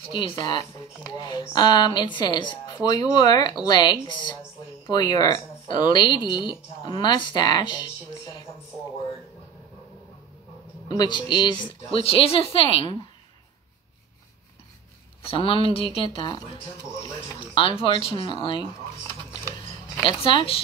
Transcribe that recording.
Excuse that. It says, for your legs, for your lady mustache, which is a thing. Some women do get that. Unfortunately. It's actually